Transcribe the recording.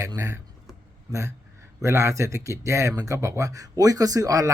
งนะ เวลาเศรษฐกิจแย่มันก็บอกว่าโอ๊ยก็ซื้อออนไลน์